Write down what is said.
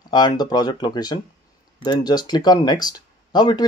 and the project location. Then just click on next. Now it will